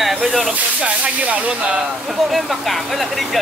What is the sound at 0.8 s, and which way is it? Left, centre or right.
Speech, right.